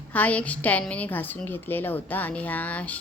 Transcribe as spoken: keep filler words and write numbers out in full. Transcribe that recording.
हा एक स्टँड मी घासून घेतलेला होता आणि ह्या.